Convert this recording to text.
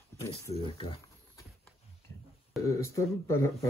Este de acá. Está para.